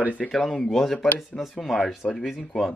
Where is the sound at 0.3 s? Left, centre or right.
Centre.